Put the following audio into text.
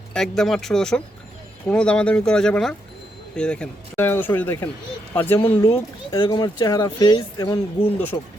একদম 800 দর্শক, কোনো দামাদামি করা যাবে না। এই দেখেন দর্শক, এই দেখেন, আর যেমন লুক এরকম চেহারা ফেস এমন গুণ দর্শক।